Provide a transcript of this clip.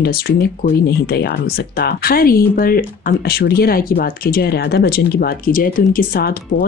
Industry में कोई नहीं तैयार हो सकता। खैर, यहीं पर ऐश्वर्या राय की बात की जाए, आराध्या बच्चन की बात की जाए तो उनके साथ बहुत।